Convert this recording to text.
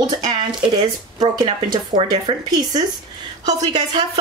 And it is broken up into 4 different pieces. Hopefully you guys have fun.